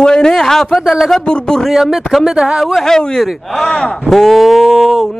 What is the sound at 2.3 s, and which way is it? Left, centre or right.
Speech, centre.